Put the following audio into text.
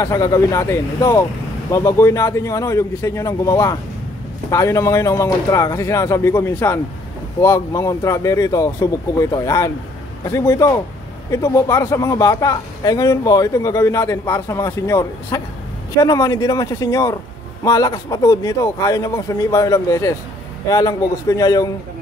Sa gagawin natin. Ito, babaguhin natin yung disenyo ng gumawa. Tayo naman ngayon ang mangontra. Kasi sinasabi ko minsan, huwag mangontra, pero ito, subok ko po ito. Yan. Kasi po ito po para sa mga bata. Eh ngayon po, itong gagawin natin para sa mga senyor. Siya naman, hindi naman siya senyor. Malakas pa tuhod nito. Kaya niya bang sumipa ilang beses. Kaya lang po gusto niya yung